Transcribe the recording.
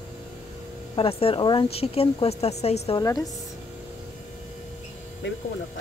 Para hacer orange chicken cuesta $6. Maybe como.